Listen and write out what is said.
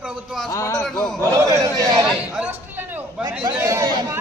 ప్రభుత్వ హాస్పిటళ్లను పోస్టులను. భర్తీ చేయాలి.